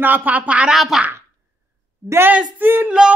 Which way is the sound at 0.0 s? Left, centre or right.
Right.